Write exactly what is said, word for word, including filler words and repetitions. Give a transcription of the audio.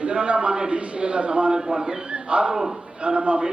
ಇದನ್ನೆಲ್ಲ ಮಾನ್ಯ D C ಎಲ್ಲ ಸಮಾನ ಮಾಡಿದೆ. ಆದರೂ ನಮ್ಮ.